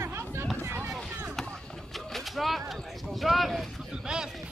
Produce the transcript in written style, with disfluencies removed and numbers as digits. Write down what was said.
Shot. Shot.